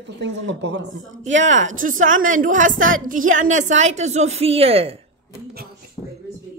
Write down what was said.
The things on the bottom. Ja, zusammen. Du hast da hier an der Seite so viel.